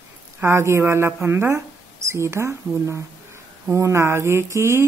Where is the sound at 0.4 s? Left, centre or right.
Right.